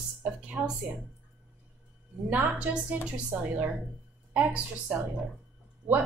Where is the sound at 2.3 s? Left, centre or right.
Right.